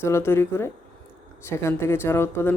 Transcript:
তৈরি করে সেখান থেকে চারা উৎপাদন।